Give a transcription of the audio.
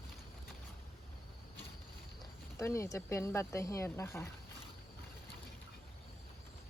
ตัวนี้จะเป็น butterhead นะคะ